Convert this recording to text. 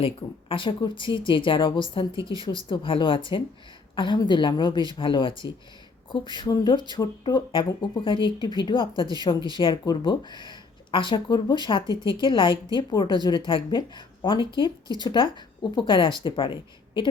আলাইকুম। আশা করছি যে যার অবস্থান থেকে সুস্থ ভালো আছেন। আলহামদুলিল্লাহ আমরাও বেশ ভালো আছি। খুব সুন্দর ছোট্ট এবং উপকারী একটি ভিডিও আপনাদের সঙ্গে শেয়ার করব। আশা করব সাথে থেকে লাইক দিয়ে পুরোটা জুড়ে থাকবেন, অনেকের কিছুটা উপকারে আসতে পারে। এটা।